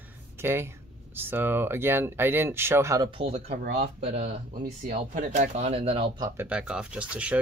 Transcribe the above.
Okay, so again, I didn't show how to pull the cover off, but let me see. I'll put it back on and then I'll pop it back off just to show